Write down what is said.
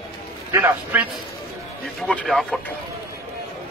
Dey na street, dey do wetin dem want for do.